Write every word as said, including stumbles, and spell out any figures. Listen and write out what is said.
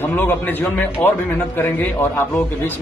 हम लोग अपने जीवन में और भी मेहनत करेंगे और आप लोगों के बीच।